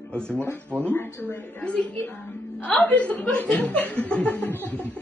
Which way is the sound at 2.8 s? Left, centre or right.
Left.